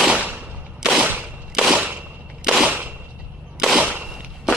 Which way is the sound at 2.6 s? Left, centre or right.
Right.